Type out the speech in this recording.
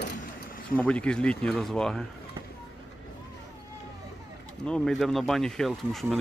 Це, мабуть, якісь літні розваги. Ну, ми йдемо на Bunny Hill, тому що ми